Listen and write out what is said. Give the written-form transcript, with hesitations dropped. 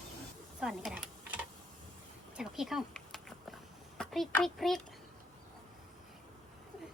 ซ่อนนี่ก็ได้ ใส่บักพริกเข้า พริกพริกพริก